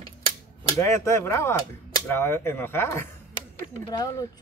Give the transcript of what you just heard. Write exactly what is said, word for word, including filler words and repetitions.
Mira, ya está brava. Brava, enojada. Bravo los.